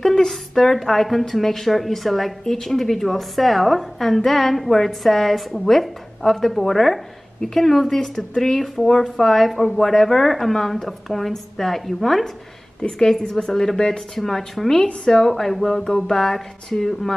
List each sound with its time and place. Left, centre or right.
0.0 s a sound: left
0.3 s a woman's voice: centre
2.4 s a woman's voice: centre
7.9 s a woman's voice: centre
13.3 s a woman's voice: centre